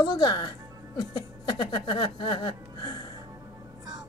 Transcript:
そうか。そう。